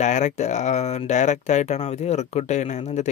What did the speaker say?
ഡയറക്റ്റായിട്ടാണ് our recruit ചെയ്യണതെന്ന്.